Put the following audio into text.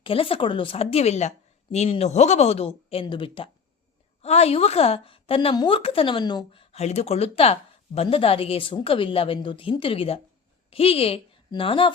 ಕೆಲಸ ಕೊಡಲು ಸಾಧ್ಯವಿಲ್ಲ, ನೀನಿನ್ನು ಹೋಗಬಹುದು ಎಂದು ಬಿಟ್ಟ. ಆ ಯುವಕ ತನ್ನ ಮೂರ್ಖತನವನ್ನು ಹಳಿದುಕೊಳ್ಳುತ್ತಾ ಬಂದ ದಾರಿಗೆ ಸುಂಕವಿಲ್ಲವೆಂದು ಹಿಂತಿರುಗಿದ. ಹೀಗೆ ನಾನಾ.